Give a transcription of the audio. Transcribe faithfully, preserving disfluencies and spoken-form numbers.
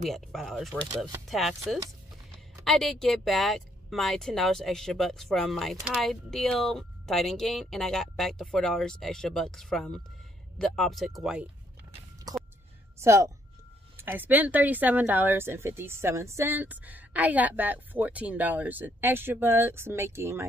We had five dollars worth of taxes. I did get back my ten dollars extra bucks from my Tide deal, Tide and Gain, and I got back the four dollars extra bucks from the Optic White. So I spent thirty-seven dollars and fifty-seven cents. I got back fourteen dollars in extra bucks, making my